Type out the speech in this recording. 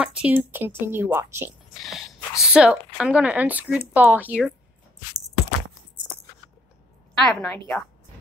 To continue watching. So I'm going to unscrew the ball here. I have an idea.